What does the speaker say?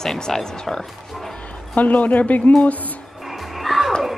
Same size as her. Hello there, big moose.